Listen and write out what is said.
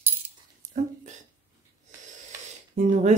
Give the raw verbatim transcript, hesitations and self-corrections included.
Hop. Il nous reste